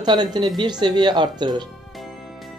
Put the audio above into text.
Talentini bir seviye arttırır.